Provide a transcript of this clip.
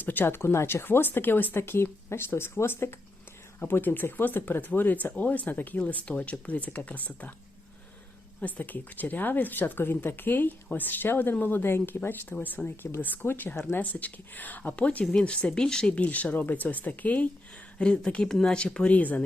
Спочатку наче хвостики ось такі, бачите, ось хвостик, а потім цей хвостик перетворюється ось на такий листочок. Подивіться, яка красота. Ось такий кучерявий. Спочатку він такий, ось ще один молоденький, бачите, ось вони які блискучі, гарнесечкі. А потім він все більше і більше робиться ось такий, такий, наче порізаний.